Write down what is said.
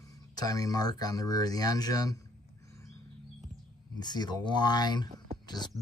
Timing mark on the rear of the engine. You can see the line just